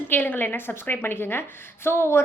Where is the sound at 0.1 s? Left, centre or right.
Left.